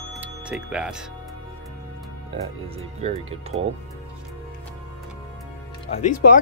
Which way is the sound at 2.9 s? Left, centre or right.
Centre.